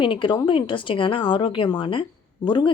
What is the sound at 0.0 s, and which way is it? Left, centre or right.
A woman's voice, centre.